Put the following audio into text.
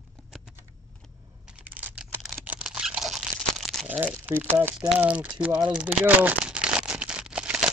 All right, 3 packs down, 2 autos to go.